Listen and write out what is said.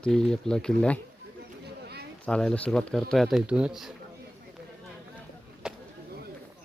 ती आपला किल्ला आहे. चालायला सुरुवात करतोय आता इथूनच.